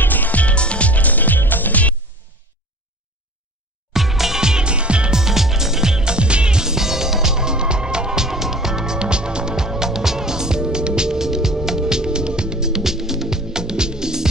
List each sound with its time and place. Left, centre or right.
0.0 s music: left
3.9 s music: centre; by 5.1 s right
5.1 s music: centre